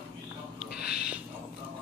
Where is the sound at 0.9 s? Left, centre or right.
Centre.